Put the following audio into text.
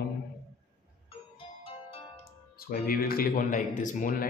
So we will click on like this moonlight.